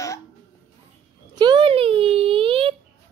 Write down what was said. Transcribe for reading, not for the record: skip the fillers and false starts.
Sulit!